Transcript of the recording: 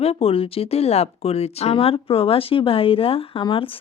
পরিচিতি লাভ করেছে। আমার প্রবাসী ভাইরা আমার।